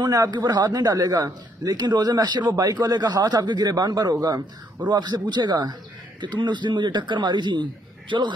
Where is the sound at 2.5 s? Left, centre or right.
Right.